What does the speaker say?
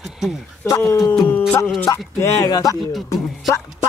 Pega, filho.